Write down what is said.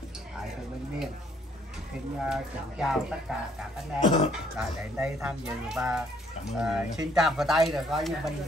Tại từ bên miền. Xin kính chào tất cả các anh em đã đến đây tham dự và xin chào vào tay rồi coi như mình.